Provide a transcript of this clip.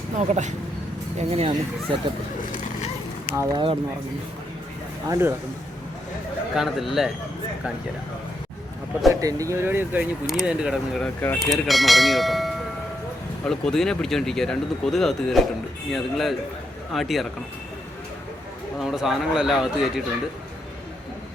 നോക്കട്ടെ എങ്ങനെയാണ് സെറ്റപ്പ്. അതാ കിടന്ന് ഉറങ്ങുന്നു, ആണ്ട് കിടക്കുന്നു, കാണത്തില്ലല്ലേ? കാണിച്ചു തരാം. അപ്പോഴത്തെ ടെൻറ്റിങ് പരിപാടിയൊക്കെ കഴിഞ്ഞ് കുഞ്ഞ് തേണ്ട് കയറി കിടന്ന് ഉറങ്ങി കേട്ടോ. അവൾ കൊതുകിനെ പിടിച്ചോണ്ടിരിക്കുക. രണ്ടൊന്ന് കൊതുക് അകത്ത് കയറിയിട്ടുണ്ട്. ഇനി അതുങ്ങളെ ആട്ടി ഇറക്കണം. അപ്പോൾ നമ്മുടെ സാധനങ്ങളെല്ലാം അകത്ത് കയറ്റിയിട്ടുണ്ട്.